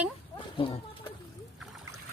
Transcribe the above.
Heeh.